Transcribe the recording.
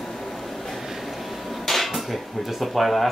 Okay, we just apply the